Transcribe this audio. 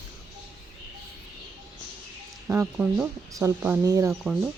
ಹಾಕ್ಕೊಂಡು ಸ್ವಲ್ಪ ನೀರು ಹಾಕ್ಕೊಂಡು.